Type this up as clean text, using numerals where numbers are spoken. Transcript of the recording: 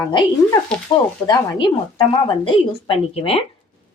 இந்த குப்பை உப்பு தான் வாங்கி மொத்தமாக வந்து யூஸ் பண்ணிக்குவேன்.